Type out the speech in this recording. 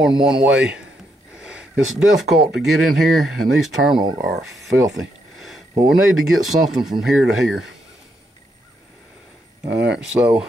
Than one way. It's difficult to get in here, and these terminals are filthy. But we need to get something from here to here. Alright, so